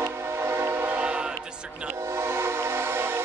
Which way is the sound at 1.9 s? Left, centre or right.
Right.